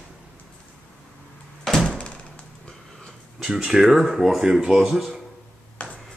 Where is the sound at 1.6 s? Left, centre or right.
Centre.